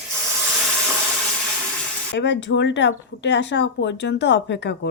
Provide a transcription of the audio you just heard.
এবার ঝোলটা ফুটে আসা পর্যন্ত অপেক্ষা করব।